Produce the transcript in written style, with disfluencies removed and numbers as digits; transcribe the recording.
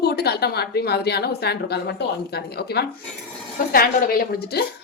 போட்டு கழட்ட மாற்றி மாதிரியான ஒரு ஸ்டாண்ட் இருக்கும், அதை மட்டும் வாங்கிக்காதீங்க. ஓகேவா? இப்போ ஸ்டாண்டோட வேலை முடிஞ்சிட்டு.